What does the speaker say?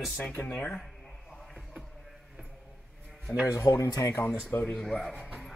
A sink in there. And there is a holding tank on this boat as well.